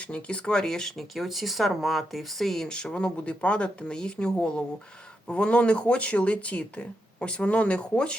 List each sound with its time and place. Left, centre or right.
0.0 s speech: centre